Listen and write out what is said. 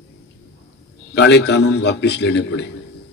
काले कानून वापस लेने पड़े।